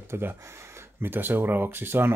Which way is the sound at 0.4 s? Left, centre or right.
Right.